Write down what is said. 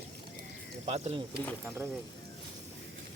இதை பார்த்தாலே எனக்கு பிடிக்கல, கன்றாவே.